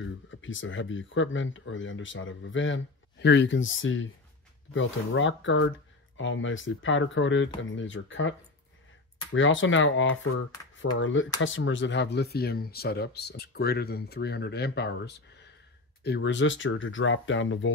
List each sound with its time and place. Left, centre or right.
0.0 s speech: left